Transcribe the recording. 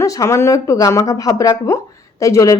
সামান্য একটু গামাখা ভাব রাখবো, তাই জলের।